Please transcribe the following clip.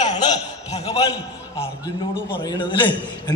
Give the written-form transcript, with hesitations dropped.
ആണ് ഭഗവാൻ അർജുനോട് പറയണത് അല്ലേ?